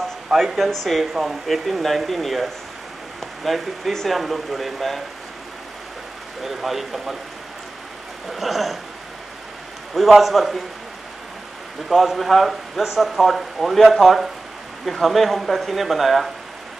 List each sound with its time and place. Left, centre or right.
0.4 s speech: centre
6.4 s speech: centre
8.3 s speech: centre
9.9 s speech: centre
11.9 s speech: centre